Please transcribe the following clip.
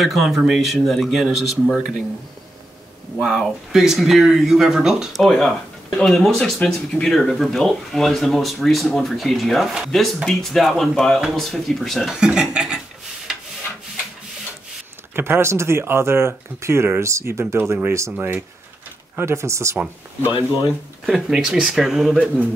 Confirmation that again is just marketing. Wow. Biggest computer you've ever built? Oh yeah. Oh, the most expensive computer I've ever built was the most recent one for KGF. This beats that one by almost 50%. Comparison to the other computers you've been building recently, how different is this one? Mind-blowing. Makes me scared a little bit and